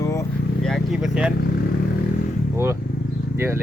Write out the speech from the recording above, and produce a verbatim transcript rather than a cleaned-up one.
เหลือกี่เปอร์เซ็นต์ โอ้ เยอะเลย